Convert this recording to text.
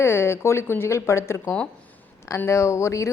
கோழி குஞ்சுகள் படுத்திருக்கும். அந்த ஒரு